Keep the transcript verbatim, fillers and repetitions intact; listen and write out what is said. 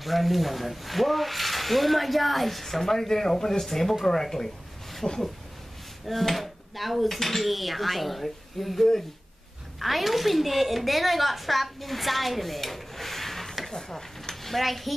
Brand new one then. What? Oh my gosh. Somebody didn't open this table correctly. Uh, that was me. I It's all right. You're good. I opened it and then I got trapped inside of it. But I hate.